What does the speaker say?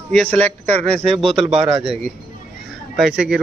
ये सिलेक्ट करने से बोतल बाहर आ जाएगी। पैसे गिर।